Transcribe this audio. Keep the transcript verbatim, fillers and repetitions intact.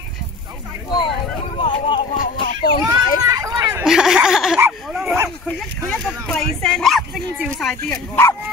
哇哇哇哇哇！放題！好啦，佢一佢一個閉聲咧，徵召晒啲人過嚟。